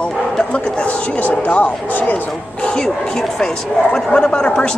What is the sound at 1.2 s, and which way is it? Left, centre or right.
Speech, left.